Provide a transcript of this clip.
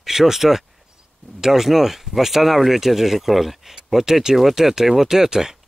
Все, что должно восстанавливать эти же кроны. Вот эти, вот это и вот это.